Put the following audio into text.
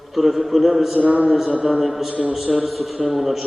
Które wypłynęły z rany zadanej boskiemu sercu Twemu na